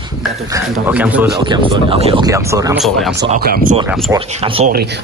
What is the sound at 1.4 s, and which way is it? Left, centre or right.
Speech, centre.